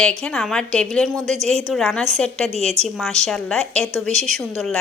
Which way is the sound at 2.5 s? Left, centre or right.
Right.